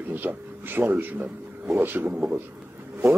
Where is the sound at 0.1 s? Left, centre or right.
Right.